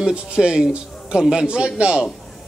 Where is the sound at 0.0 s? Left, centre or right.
Right.